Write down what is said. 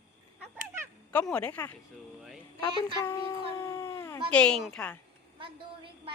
ก้มหัวด้วยค่ะ สวย ขอบคุณค่ะ เก่งค่ะ มาดูบิ๊กไบ